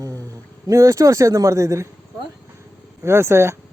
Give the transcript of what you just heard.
ನೀವು ಎಷ್ಟು ವರ್ಷದಿಂದ ಮಾಡ್ತಾಯಿದ್ದೀರಿ ವ್ಯವಸಾಯ?